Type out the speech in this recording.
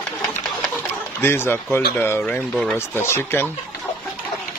These are called rainbow roaster chicken.